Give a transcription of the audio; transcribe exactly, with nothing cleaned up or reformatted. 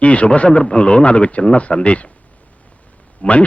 ఈ శుభ సందర్భంలో నాదొక చిన్న సందేశం. మనిషి.